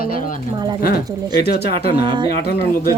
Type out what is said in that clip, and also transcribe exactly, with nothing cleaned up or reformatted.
মালা নিতে চলে এটা হচ্ছে আটানা, আপনি আটানার মধ্যে।